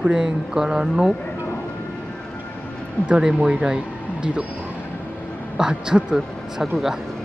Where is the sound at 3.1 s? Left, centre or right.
Centre.